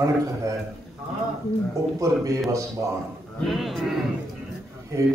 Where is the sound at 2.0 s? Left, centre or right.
Right.